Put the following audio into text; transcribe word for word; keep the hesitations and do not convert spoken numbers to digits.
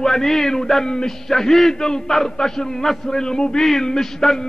ونين، ودم الشهيد الطرطش النصر المبين، مش دم.